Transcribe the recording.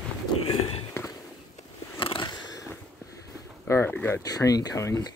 Alright, we got a train coming.